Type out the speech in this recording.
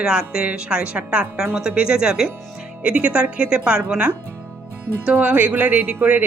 রাতের 7:30 8টার মতো বেজে যাবে। এদিকে তো আর খেতে পারবো না, তো এগুলো রেডি করে।